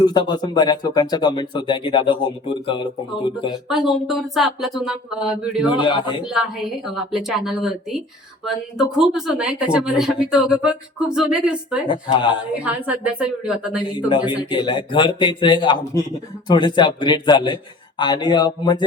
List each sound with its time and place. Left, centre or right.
0.0 s speech: centre
3.7 s speech: centre
5.7 s speech: centre
6.2 s speech: centre
9.0 s speech: centre
11.9 s speech: centre
12.6 s speech: centre
14.3 s speech: centre